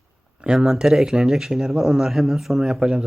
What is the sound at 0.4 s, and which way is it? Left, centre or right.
Speech, centre.